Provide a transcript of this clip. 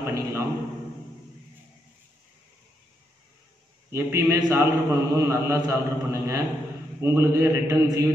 பண்ணிக்கலாம். எப்பயுமே சால்டர் பண்ணும்போது நல்லா சால்டர் பண்ணுங்கள். உங்களுக்கு ரிட்டன்.